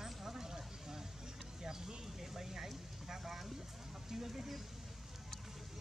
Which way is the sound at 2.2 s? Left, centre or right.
Centre.